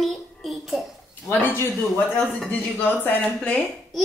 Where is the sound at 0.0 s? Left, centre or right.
Centre.